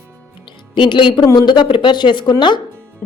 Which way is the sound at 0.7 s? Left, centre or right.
Left.